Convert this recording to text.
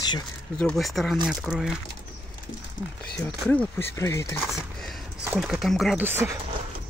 Еще с другой стороны открою. Вот, все открыла, пусть проветрится. Сколько там градусов?